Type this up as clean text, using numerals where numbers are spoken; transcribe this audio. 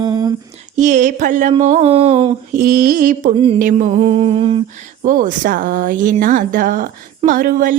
ఏ ఫలమో ఈ పుణ్యము ఓ సాయినాథ మరువలే.